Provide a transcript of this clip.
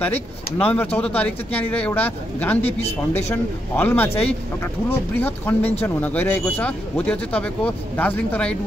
तारिक, नोभेम्बर 14 तारिक चाहिँ त्यहाँनिर एउटा गान्धी पिस फाउन्डेसन हलमा चाहिँ एउटा ठुलो बृहत कन्भेन्सन हुन गइरहेको छ। हो, त्यो चाहिँ तपाईँको दार्जिलिङ तराई।